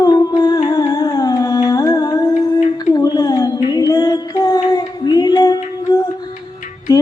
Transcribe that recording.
குல விளக்காய் விளங்கு.